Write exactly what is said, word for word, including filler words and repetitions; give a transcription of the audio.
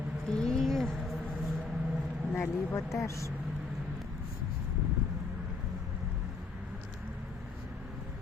І наліво теж.